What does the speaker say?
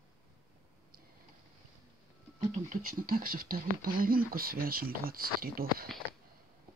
Потом точно так же вторую половинку свяжем 20 рядов.